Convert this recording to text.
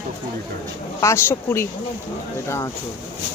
520। এটা আঁচল।